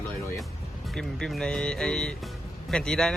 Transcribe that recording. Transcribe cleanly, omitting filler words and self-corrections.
น้อยร้อยเอ็ด พิมพ์ในไอ้แผนที่ได้นะ